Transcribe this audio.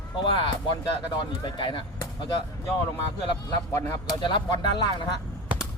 เพราะว่าบอลจะกระดอนหนีไปไกลนะเราจะย่อลงมาเพื่อรับบอลนะครับ เราจะรับบอลด้านล่างนะฮะ